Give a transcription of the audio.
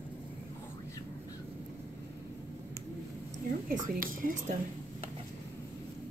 Holy smokes. You're okay, sweetie. Almost done.